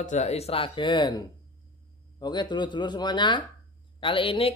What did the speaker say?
Dai Sragen. Oke dulur-dulur semuanya, kali ini